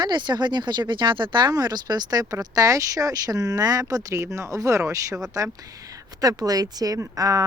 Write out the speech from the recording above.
Сьогодні хочу підняти тему і розповісти про те, що не потрібно вирощувати в теплиці.